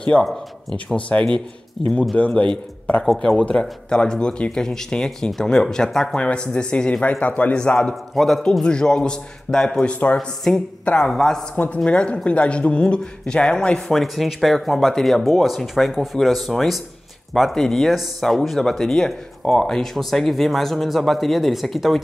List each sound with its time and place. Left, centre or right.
0.2 s speech: centre
0.9 s speech: left
3.0 s speech: centre
3.3 s speech: centre
7.5 s speech: centre
7.9 s speech: centre
8.6 s speech: centre
11.5 s speech: left; by 22.0 s centre